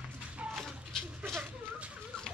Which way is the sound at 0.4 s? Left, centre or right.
Right.